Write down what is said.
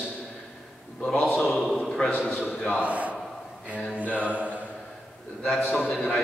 But also the presence of God. And that's something that I